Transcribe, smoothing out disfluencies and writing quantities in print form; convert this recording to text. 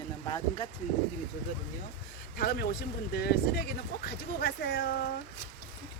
마음 같은 느낌이 들거든요. 다음에 오신 분들 쓰레기는 꼭 가지고 가세요.